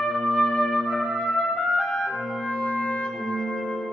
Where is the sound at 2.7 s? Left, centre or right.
Left.